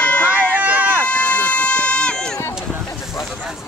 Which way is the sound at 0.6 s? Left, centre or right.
Right.